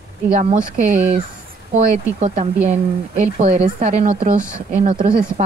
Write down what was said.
Digamos que es poético también el poder estar en otros espacios.